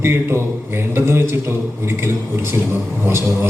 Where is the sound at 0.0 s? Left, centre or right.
Right.